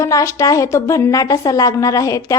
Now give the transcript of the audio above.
नाश्ता आहे तो भन्नाट असा लागणार आहे. त्या.